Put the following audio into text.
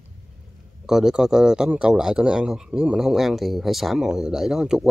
Coi để coi coi Tám câu lại coi nó ăn không. Nếu mà nó không ăn thì phải xả mồi để đó một chút.